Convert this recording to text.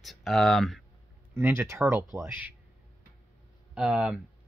Ninja Turtle plush.